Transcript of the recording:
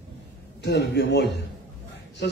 Tena 100,000.